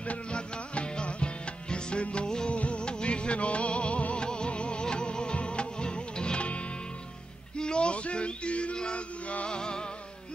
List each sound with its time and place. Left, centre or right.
0.0 s music: left
0.4 s music: left
2.2 s music: left
2.5 s music: left
4.1 s music: left
6.4 s music: left
7.5 s a sound: left
8.9 s music: left
9.5 s music: left